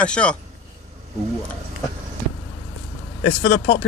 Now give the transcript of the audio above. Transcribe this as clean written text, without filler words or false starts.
Sure. Ooh. It's for the popular.